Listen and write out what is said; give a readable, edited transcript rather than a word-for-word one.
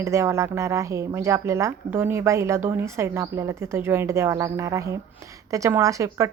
द्यावा लागणार आहे. म्हणजे आपल्याला दोन्ही बाहीला दोन्ही साईडनं आपल्याला तिथं जॉईंट द्यावा लागणार आहे. त्याच्यामुळं असे कट.